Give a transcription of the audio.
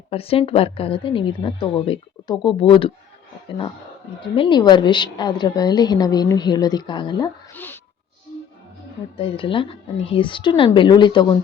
100% work ಆಗುತ್ತೆ. ನೀವು ಇದನ್ನು ತೊಗೋಬೇಕು, ತೊಗೋಬೋದು, ಓಕೆನಾ? ಇದ್ರ ಮೇಲೆ your wish, ಅದರ ಮೇಲೆ ನಾವೇನು ಹೇಳೋದಕ್ಕಾಗಲ್ಲ. ನೋಡ್ತಾ ಇದ್ರಲ್ಲ, ನಾನು ಎಷ್ಟು ಬೆಳ್ಳುಳ್ಳಿ ತೊಗೊತೀನಿ.